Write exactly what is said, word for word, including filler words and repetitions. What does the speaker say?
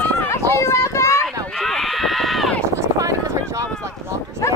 I see you out there. She was crying because her jaw was like locked or something.